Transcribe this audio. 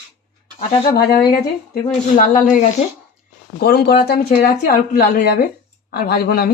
আটাটা ভাজা হয়ে গেছে, দেখুন একটু লাল লাল হয়ে গেছে। গরম কড়াতে আমি ছেড়ে রাখছি, আর একটু লাল হয়ে যাবে, আর ভাজবো না আমি।